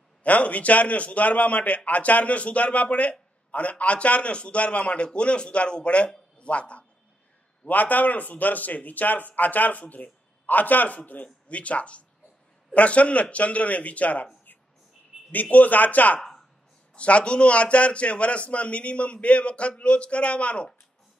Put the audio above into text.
હા, વિચારને સુધારવા માટે આચારને સુધારવા પડે અને આચારને સુધારવા માટે કોને સુધારવું પડે? વાતાવરણ. વાતાવરણ સુધરશે, વિચાર આચાર સુધરે, આચાર સુધરે, વિચાર સુધરે. પ્રસન્ન ચંદ્રને વિચાર આવી ગયો. Because આચાર, સાધુનો આચાર છે વર્ષમાં મિનિમમ 2 વખત લોચ કરાવવાનો.